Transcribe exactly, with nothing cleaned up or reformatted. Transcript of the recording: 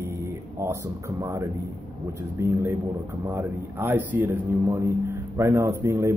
Awesome commodity, which is being labeled a commodity. I see it as new money. Right now it's being labeled.